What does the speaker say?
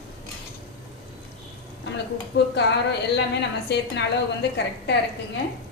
நம்மளுக்கு உப்பு காரம் எல்லாமே நம்ம சேர்த்துன அளவு வந்து கரெக்டாக இருக்குங்க.